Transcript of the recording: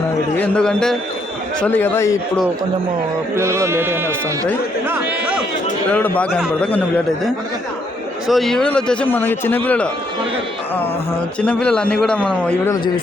వీటికి. ఎందుకంటే చలి కదా, ఇప్పుడు కొంచెము పిల్లలు కూడా లేట్గానే వస్తూ ఉంటాయి. పిల్లలు కూడా బాగా కనపడతాయి కొంచెం లేట్ అయితే. సో ఈ వీడియోలో వచ్చేసి మనకి చిన్నపిల్లలు అన్నీ కూడా మనం ఈ వీడియోలో చూపిస్తాం.